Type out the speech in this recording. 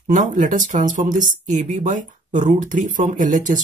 Now let us transform this AB by root 3 from LHS.